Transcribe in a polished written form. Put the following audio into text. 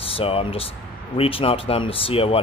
So I'm just reaching out to them to see what